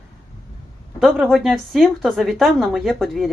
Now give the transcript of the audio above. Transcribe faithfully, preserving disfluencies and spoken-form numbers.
Доброго дня всім, хто завітав на моє подвір'я.